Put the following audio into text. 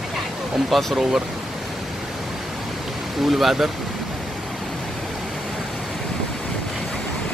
Pampa Sarovar, cool weather.